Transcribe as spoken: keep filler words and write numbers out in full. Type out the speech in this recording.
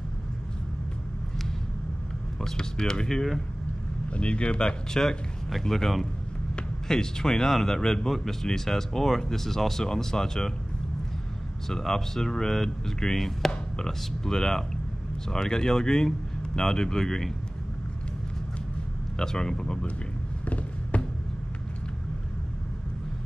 What's supposed to be over here? I need to go back and check. I can look on page twenty-nine of that red book Mister Neese has, or this is also on the slideshow. So the opposite of red is green, but I split out. So I already got yellow green, now I do blue green. That's where I'm gonna put my blue green.